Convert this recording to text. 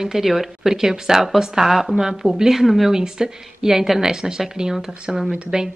Interior, porque eu precisava postar uma publi no meu Insta e a internet na chacrinha não tá funcionando muito bem.